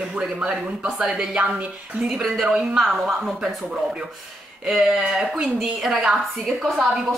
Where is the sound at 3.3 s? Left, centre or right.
Centre.